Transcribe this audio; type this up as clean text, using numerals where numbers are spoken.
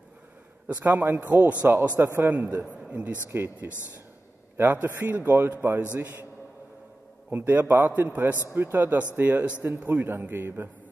Es kam ein Großer aus der Fremde in die Sketis. Er hatte viel Gold bei sich, und der bat den Presbyter, dass der es den Brüdern gebe.